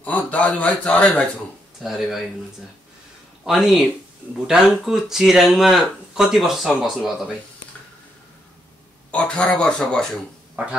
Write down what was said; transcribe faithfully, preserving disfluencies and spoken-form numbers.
अँ दाजुभाइ चारै भाइ छौँ। चारै भाइ हुनुहुन्छ। अनि भुटानको चेराङमा कति वर्षसम्म बस्नुभयो तपाईँ? अठार वर्ष बस्यौँ। अठार।